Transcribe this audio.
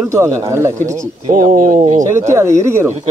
செலுத்துவாங்க, நல்லா கிடிச்சு செலுத்தி அதை எரிக்கிறோம்.